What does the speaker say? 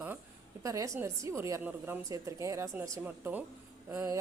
இப்போ ரேஷன் அரிசி ஒரு 200 கிராம் சேர்த்துருக்கேன். ரேஷன் அரிசி மட்டும்.